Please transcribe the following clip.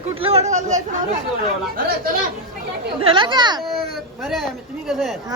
कुठलं वडावाला जायचं नाव सांग. झाला का? बरे आहे, तुम्ही कसं आहे?